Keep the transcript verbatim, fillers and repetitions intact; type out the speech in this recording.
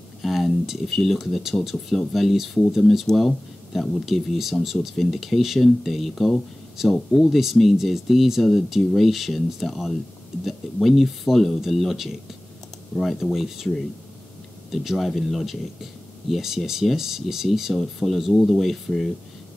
And if you look at the total float values for them as well, that would give you some sort of indication. There you go. So all this means is these are the durations that are, that when you follow the logic right the way through, the driving logic, yes, yes, yes, you see, so it follows all the way through.